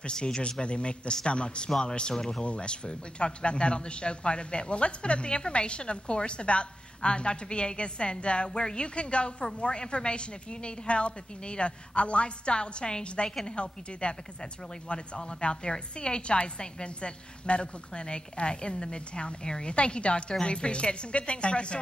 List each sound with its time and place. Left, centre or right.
0.1 s speech: left
2.4 s speech: left